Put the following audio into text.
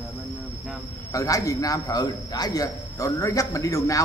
Bên Việt Nam. Từ Thái Việt Nam, ừ, đã về rồi nó dắt mình đi đường nào?